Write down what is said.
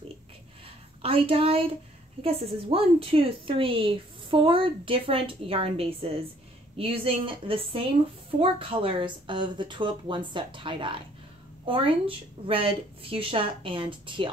Week. I dyed, I guess this is 1, 2, 3, 4 different yarn bases using the same 4 colors of the Tulip One Step tie-dye: orange, red, fuchsia, and teal.